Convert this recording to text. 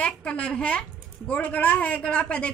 Black colour है, गोल गला है, गला पे।